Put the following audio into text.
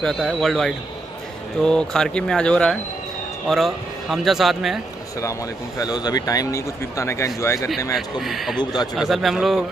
पे आता है वर्ल्ड वाइड। तो खारकीव में आज हो रहा है और हमजा साथ में है। अस्सलाम वालेकुम फेलोज़, अभी टाइम नहीं कुछ भी बताने का, एंजॉय करते हैं मैच को। अबू बता चुका। असल में हम लोग।